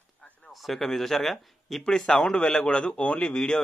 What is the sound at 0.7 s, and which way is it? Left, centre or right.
Speech, centre.